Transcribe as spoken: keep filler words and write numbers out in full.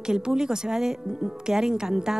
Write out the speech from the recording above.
Que el público se va a quedar encantado.